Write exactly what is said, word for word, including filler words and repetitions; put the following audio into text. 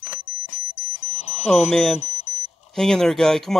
Oh, man. Hang in there, guy. Come on.